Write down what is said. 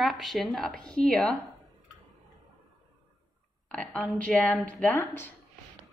Contraption up here, I unjammed that.